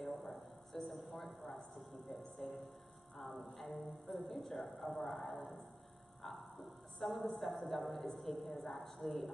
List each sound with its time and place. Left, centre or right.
0.0 s a sound: centre
2.0 s a woman's voice: centre
7.0 s a woman's voice: centre